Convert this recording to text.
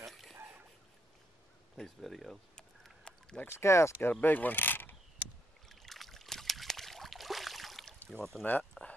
These videos. Next cast, got a big one. You want the net?